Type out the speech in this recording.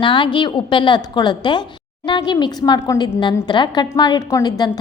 ಚೆನ್ನಾಗಿ ಉಪ್ಪೆಲ್ಲ ಹತ್ಕೊಳ್ಳುತ್ತೆ. ಚೆನ್ನಾಗಿ ಮಿಕ್ಸ್ ಮಾಡ್ಕೊಂಡಿದ್ದ ನಂತರ ಕಟ್ ಮಾಡಿಟ್ಕೊಂಡಿದ್ದಂಥ.